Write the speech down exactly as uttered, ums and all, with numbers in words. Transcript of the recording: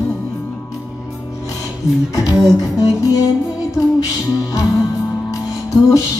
一颗颗眼泪都是爱，都是。